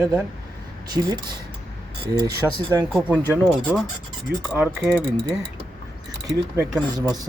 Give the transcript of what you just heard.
Neden? Kilit şasiden kopunca ne oldu? Yük arkaya bindi. Şu kilit mekanizması.